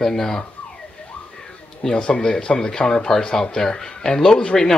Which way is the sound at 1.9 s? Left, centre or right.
Left.